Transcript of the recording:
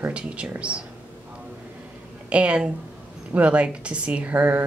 Her teachers. And we'll like to see her.